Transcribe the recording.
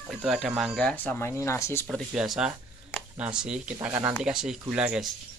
Itu ada mangga sama ini nasi seperti biasa. Nasi kita akan nanti kasih gula guys.